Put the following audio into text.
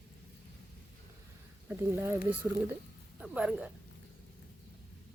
பார்த்தீங்களா எப்படி சுருங்குது பாருங்கள்.